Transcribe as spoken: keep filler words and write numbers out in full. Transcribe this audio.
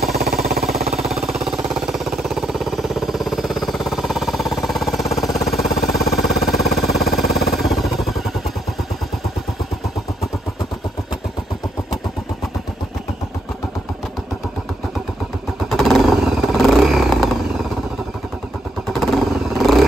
(no speech)